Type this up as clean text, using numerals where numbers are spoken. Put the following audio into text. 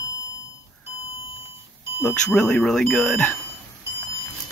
Looks really, really good.